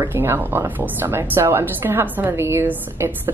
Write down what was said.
Working out on a full stomach. So I'm just gonna have some of these. It's the